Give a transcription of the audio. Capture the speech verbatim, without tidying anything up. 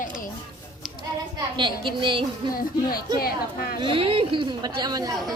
เอง แกะกินเอง เหนื่อยแค่ละพา อืมมันจะเอามา